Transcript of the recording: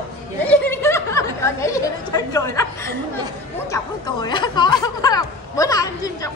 Rồi nghĩ gì nó chết cười đó. Muốn chọc nó cười á, khó lắm không? Bữa nay em chuyên chọc.